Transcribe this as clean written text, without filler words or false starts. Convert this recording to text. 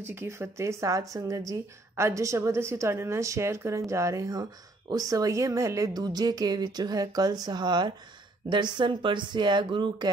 جی کی فتح۔ سادھ سنگت جی، اج جو شبد اسیں تہاڈے نال شیئر کرن جا رہے ہاں، اوہ سوئیے محلے دوجے کے وچوں ہے۔ کل سہار درشن پرسے گرو کے۔